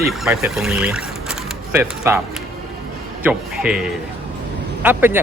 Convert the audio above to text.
หยิบใบเสร็จตรงนี้ เสร็จสรรพ จบเห่ อ่ะเป็นอย่าง